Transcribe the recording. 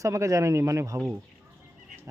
আমাকে জানায়নি, মানে ভাবো।